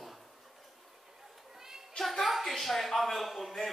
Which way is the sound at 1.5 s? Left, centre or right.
Centre.